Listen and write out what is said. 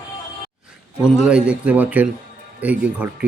বন্ধুরা, এই দেখতে পাচ্ছেন এই যে ঘরটি।